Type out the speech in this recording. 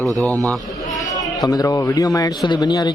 ચાલુ થવામાં. તો મિત્રો, વિડીયોમાં એન્ડ સુધી બન્યા.